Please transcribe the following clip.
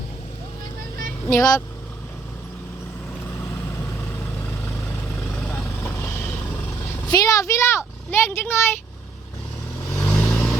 นี่ครับ ฟรีแล้ว ฟรีแล้ว เร่งจักหน่อย